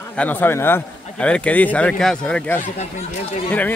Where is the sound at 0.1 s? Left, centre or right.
Centre.